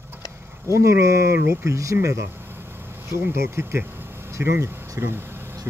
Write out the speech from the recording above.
오늘은 로프 20m 조금 더 깊게 지렁이.